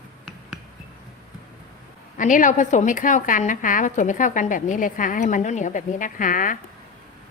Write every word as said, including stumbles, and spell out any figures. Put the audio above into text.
อันนี้เราผสมให้เข้ากันนะคะ ผสมให้เข้ากันแบบนี้เลยค่ะ ให้มันเหนียวแบบนี้นะคะ